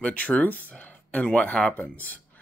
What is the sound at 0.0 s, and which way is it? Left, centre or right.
Speech, left.